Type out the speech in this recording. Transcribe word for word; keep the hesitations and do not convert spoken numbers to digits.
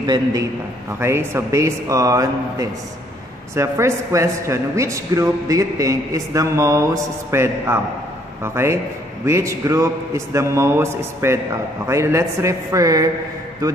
Data. Okay, so based on this. So first question, which group do you think is the most spread out? Okay, which group is the most spread out? Okay, let's refer to